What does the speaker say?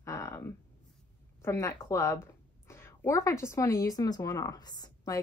from that club, or if I just want to use them as one-offs.